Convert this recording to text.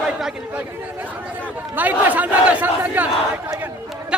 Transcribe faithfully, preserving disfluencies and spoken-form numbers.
ভাই, একটু সামনে আগান, সামনে আগান।